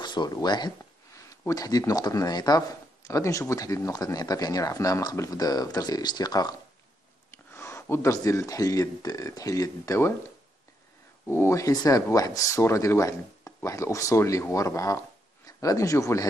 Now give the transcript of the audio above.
الأفصول 1، وتحديد نقطة الانعطاف. غادي نشوفوا تحديد نقطة الانعطاف، يعني عرفناها من قبل في درس الاشتقاق والدرس ديال تحليلية الدوال، وحساب واحد الصورة ديال واحد الأفصول اللي هو 4. غادي نشوفوا.